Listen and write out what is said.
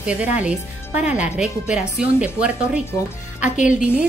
Federales para la recuperación de Puerto Rico a que el dinero